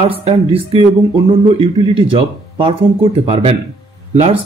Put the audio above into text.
Search and rescue এবং অন্যান্য utility job perform করতে পারবেন। লার্জ।